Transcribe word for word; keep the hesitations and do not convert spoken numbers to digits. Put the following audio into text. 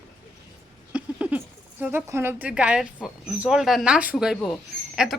যতক্ষণ অবধি গায়ের জলটা না শুকাইবো এত।